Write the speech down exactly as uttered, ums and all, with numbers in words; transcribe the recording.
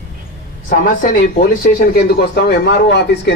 సమస్యని పోలీస్ స్టేషన్కి ఎందుకు వస్తాం, ఎంఆర్ఓ ఆఫీస్కి?